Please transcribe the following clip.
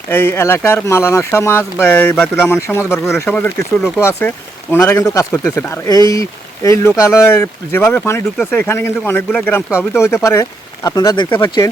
এই এলাকার মালানা সমাজ বা এই বায়তুল আমান সমাজ, বরকতুল্লাহ সমাজের কিছু লোকও আছে, ওনারা কিন্তু কাজ করতেছেন। আর এই লোকালয়ের যেভাবে পানি ঢুকতেছে, এখানে কিন্তু অনেকগুলো গ্রাম প্লাবিত হতে পারে, আপনারা দেখতে পাচ্ছেন।